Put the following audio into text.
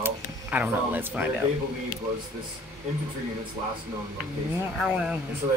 I don't know. Let's find out. They believed was this infantry unit's last known location. And so.